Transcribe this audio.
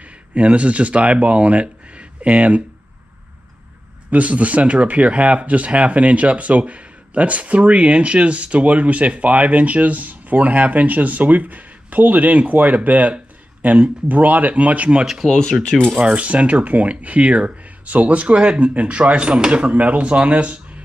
And this is just eyeballing it. And this is the center up here, just half an inch up. So that's 3 inches to, what did we say, 5 inches, 4.5 inches. So we've pulled it in quite a bit and brought it much, much closer to our center point here. So let's go ahead and try some different metals on this.